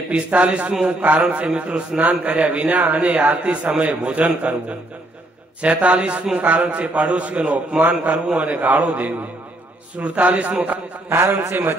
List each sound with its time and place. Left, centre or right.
0.1 s a man's voice: right
3.7 s a man's voice: right
11.1 s a man's voice: right